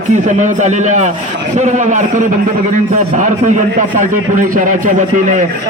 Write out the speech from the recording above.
समवेत आलेल्या सर्व वारकरी बंधू भगिनींचं भारतीय जनता पार्टी पुणे शहराच्या वतीने.